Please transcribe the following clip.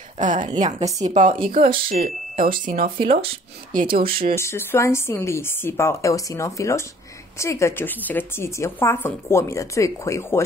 两个细胞，一个是 eosinophilus，也就是嗜酸性粒细胞 eosinophilus，这个就是这个季节花粉过敏的罪魁祸。